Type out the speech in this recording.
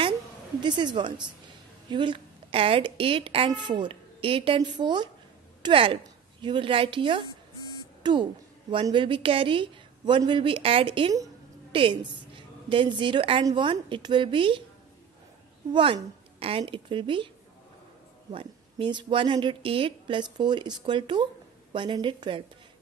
And this is ones. You will add 8 and 4. 8 and 4, 12. You will write here 2. 1 will be carry, 1 will be add in tens. Then 0 and 1, it will be 1, and it will be 1. Means 108 plus 4 is equal to 112.